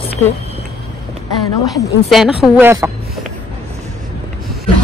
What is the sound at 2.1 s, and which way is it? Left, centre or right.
Speech, centre.